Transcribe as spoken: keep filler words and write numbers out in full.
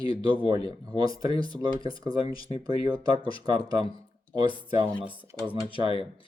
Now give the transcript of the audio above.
Доволі гострий, особливо, як я сказав, нічний період. Також карта ось ця у нас означає.